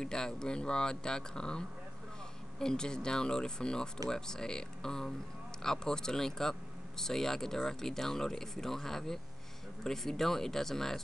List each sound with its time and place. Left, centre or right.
0.0 s speech: centre